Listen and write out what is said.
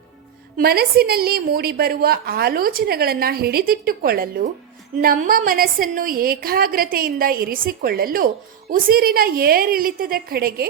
ಮನಸ್ಸಿನಲ್ಲಿ ಮೂಡಿಬರುವ ಆಲೋಚನೆಗಳನ್ನು ಹಿಡಿದಿಟ್ಟುಕೊಳ್ಳಲು, ನಮ್ಮ ಮನಸ್ಸನ್ನು ಏಕಾಗ್ರತೆಯಿಂದ ಇರಿಸಿಕೊಳ್ಳಲು ಉಸಿರಿನ ಏರಿಳಿತದ ಕಡೆಗೆ.